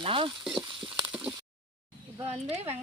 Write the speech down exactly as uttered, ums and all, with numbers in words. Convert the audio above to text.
இப்போ வந்து.